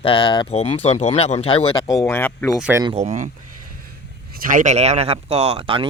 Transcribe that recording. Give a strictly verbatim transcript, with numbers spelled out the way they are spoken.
แต่ผมส่วนผมเนี่ยผมใช้เวอร์ตาโกนะครับลูเฟนผม ใช้ไปแล้วนะครับ ก็ตอนนี้